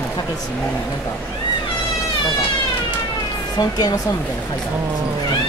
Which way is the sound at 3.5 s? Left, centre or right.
Left.